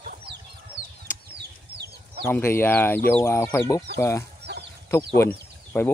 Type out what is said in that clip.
Không thì vô Facebook Thúc Quỳnh, Facebook.